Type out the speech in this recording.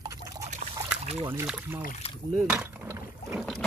អូអានេះខ្មៅលឿង។